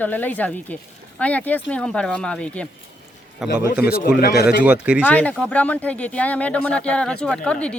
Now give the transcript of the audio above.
લઈ જાવી કે અહીંયા કેસ નહીં સંભાળવામાં આવે કે. આ બાબત તમે સ્કૂલને કઈ રજૂઆત કરી છે? હા, એને ગભરામણ થઈ ગઈ હતી. અહીંયા મેડમને અત્યારે રજૂઆત કરી દીધી.